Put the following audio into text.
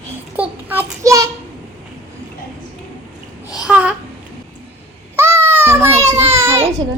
ঠিক আছে। হ্যাঁ। ভালোই ছিল।